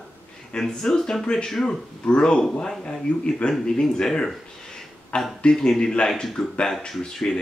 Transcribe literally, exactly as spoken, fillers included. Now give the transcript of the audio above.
And those temperatures, bro, why are you even living there? I'd definitely like to go back to Sweden.